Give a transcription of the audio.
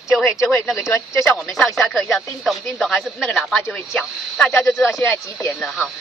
就会那个就像我们上下课一样，叮咚叮咚，还是那个喇叭就会叫，大家就知道现在几点了哈。